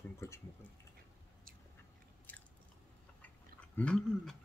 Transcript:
돈까스 먹어요.